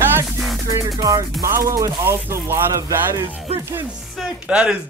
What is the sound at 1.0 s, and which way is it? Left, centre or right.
Music, right.